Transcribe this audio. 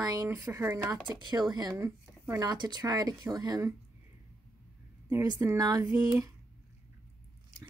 For her not to kill him, or not to try to kill him. There's the Na'vi.